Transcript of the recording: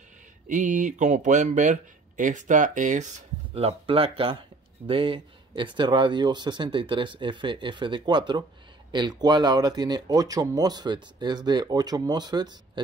Y como pueden ver, esta es la placa de este radio 63FFD4, el cual ahora tiene 8 MOSFETs, es de 8 MOSFETs.